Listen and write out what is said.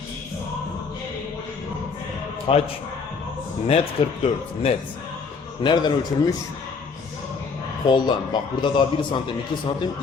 Kaç? Net 44. Net. Nereden ölçülmüş? Koldan. Bak burada daha 1 santim, 2 santim.